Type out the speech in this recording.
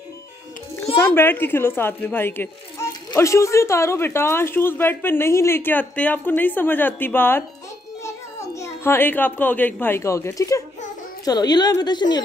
हसान बैठ के खेलो साथ में भाई के। और शूज़ ही उतारो बेटा, शूज़ बेड पे नहीं लेके आते, आपको नहीं समझ आती बात। हाँ एक आपका हो गया, एक भाई का हो गया, ठीक है। चलो ये लो अहमद।